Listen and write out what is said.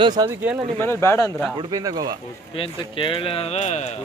ಅದಕ್ಕೆ ಏನ ನಿಮ್ಮ ಮನೇಲಿ ಬೇಡ ಅಂದ್ರ? ಉಡುಪಿಯಿಂದ ಗೋವಾ. ಉಡುಪಿ ಅಂತ ಕೇಳಿದ್ರೆ.